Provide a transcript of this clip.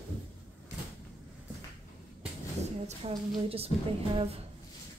So that's probably just what they have.